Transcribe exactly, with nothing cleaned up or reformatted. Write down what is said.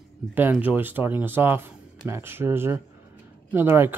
Ben Joyce starting us off. Max Scherzer. Another iconic.